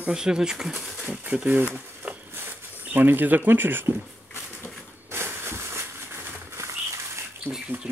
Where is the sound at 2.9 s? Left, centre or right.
Right.